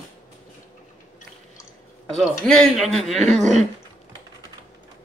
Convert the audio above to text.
Also.